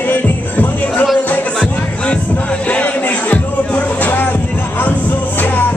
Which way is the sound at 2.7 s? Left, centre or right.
Left.